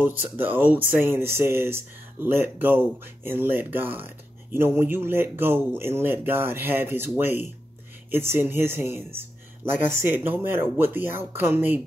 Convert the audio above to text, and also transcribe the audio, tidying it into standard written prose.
The old saying that says, let go and let God. You know, when you let go and let God have his way, it's in his hands. Like I said, no matter what the outcome may